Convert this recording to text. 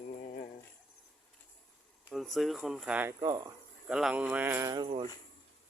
คนซื้อคนขายก็กำลังมาทุกคน